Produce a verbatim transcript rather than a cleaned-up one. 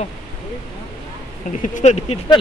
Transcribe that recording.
Dito, dito.